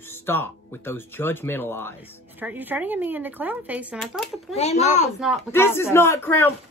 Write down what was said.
Stop with those judgmental eyes. You're trying to get me into clown face, and I thought the point was not Picasso. This is not clown.